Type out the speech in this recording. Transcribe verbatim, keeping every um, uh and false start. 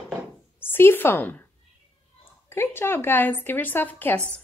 Seafoam. Great job, guys. Give yourself a kiss.